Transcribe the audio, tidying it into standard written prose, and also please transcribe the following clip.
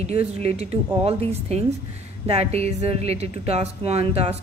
Videos related to all these things, that is related to task 1, task